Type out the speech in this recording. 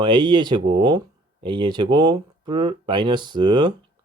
A의 제곱 마이너스.